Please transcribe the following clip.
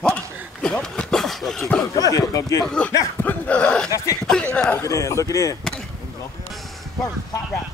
Go get it, go get it. Now, that's it. Look it in, look it in. There we go. First, hot route.